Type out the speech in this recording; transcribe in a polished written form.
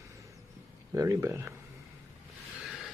Very bad.